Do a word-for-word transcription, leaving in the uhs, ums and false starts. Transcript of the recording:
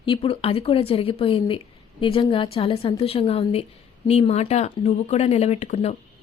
ఇప్పుడు అది కూడా జరిగిపోయింది. నిజంగా చాలా సంతోషంగా ఉంది. నీ మాట నువ్వు కూడా నిలబెట్టుకున్నావు.